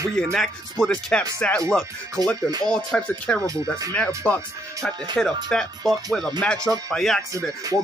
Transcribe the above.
Reenact, split his cap, sad luck. Collecting all types of caribou, that's mad bucks. Had to hit a fat fuck with a mad truck by accident. Well,